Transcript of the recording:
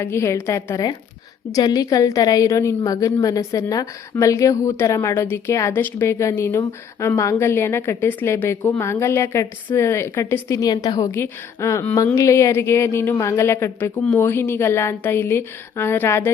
ಹೇಳ್ತಾ ಇರ್ತಾರೆ. ಜಲ್ಲಿಕಲ್ ಥರ ಇರೋ ನಿನ್ನ ಮಗನ ಮನಸ್ಸನ್ನು ಮಲ್ಲಿಗೆ ಹೂ ಥರ ಮಾಡೋದಕ್ಕೆ ಆದಷ್ಟು ಬೇಗ ನೀನು ಮಾಂಗಲ್ಯನ ಕಟ್ಟಿಸಲೇಬೇಕು. ಮಾಂಗಲ್ಯ ಕಟ್ಟಿಸ್ತೀನಿ ಅಂತ ಹೋಗಿ ಮಂಗ್ಳಿಯರಿಗೆ ನೀನು ಮಾಂಗಲ್ಯ ಕಟ್ಟಬೇಕು, ಮೋಹಿನಿಗಲ್ಲ ಅಂತ ಇಲ್ಲಿ ರಾಧಾ.